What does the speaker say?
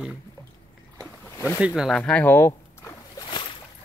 Vẫn thích là làm hai hồ.